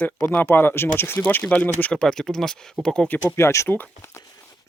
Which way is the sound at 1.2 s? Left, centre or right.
Left.